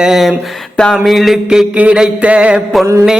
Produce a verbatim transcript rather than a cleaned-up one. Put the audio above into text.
தமிழுக்கு கிடைத்த பொன்னே.